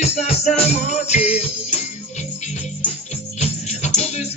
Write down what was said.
На самоті. А буду.